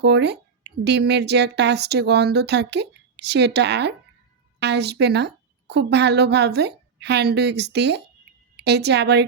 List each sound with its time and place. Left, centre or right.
0.0 s a woman's voice: right